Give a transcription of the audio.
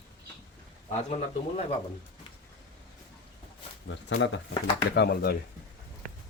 आज म्हणणार तो नाही बाबा. बरं, चला आता आपण आपल्या कामाला जाऊया.